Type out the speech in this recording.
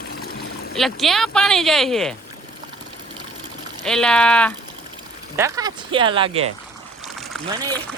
એટલે ક્યાં પાણી જાય છે? એટલે ડખા થયા લાગે મને.